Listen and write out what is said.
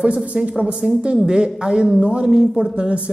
Foi suficiente para você entender a enorme importância.